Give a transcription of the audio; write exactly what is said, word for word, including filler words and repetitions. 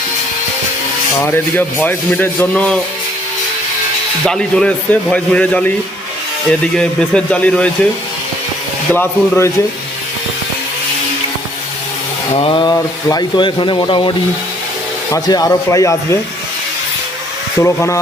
আর এদিকে ভয়েস মিটের জন্য জালি চলে এসছে, ভয়েস মিটের জালি। এদিকে বেসের জালি রয়েছে, গ্লাস উল রয়েছে। আর প্লাই তো এখানে মোটামুটি আছে, আরও প্লাই আসবে ষোলোখানা।